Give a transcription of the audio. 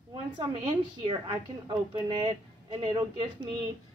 Once I'm in here, I can open it and it'll give me